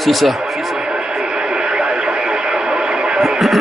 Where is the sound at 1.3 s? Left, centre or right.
Right.